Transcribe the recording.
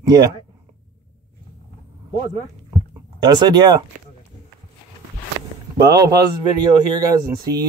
Yeah. Right? Pause, man. I said yeah. Okay. But I'll pause this video here, guys, and see you.